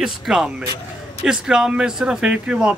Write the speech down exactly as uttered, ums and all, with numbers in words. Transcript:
इस काम में इस काम में सिर्फ एक ही।